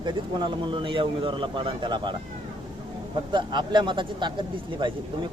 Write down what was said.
कधीच कोणाला म्हणलो नाही या उमेदवाराला पाडा आणि त्याला पाडा. फक्त आपल्या मताची ताकद दिसली पाहिजे. तुम्ही.